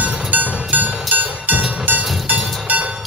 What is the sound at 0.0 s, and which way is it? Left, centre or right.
Music, right.